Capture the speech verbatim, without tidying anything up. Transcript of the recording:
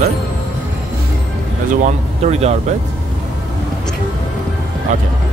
There's a one thirty dollar bet. Okay.